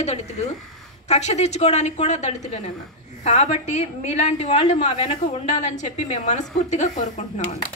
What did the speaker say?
దళితులు, కక్ష తీర్చుకోవడానికి కూడా దళితులేనన్న. కాబట్టి మీలాంటి వాళ్ళు మా వెనక ఉండాలని చెప్పి మేము మనస్ఫూర్తిగా కోరుకుంటున్నాం.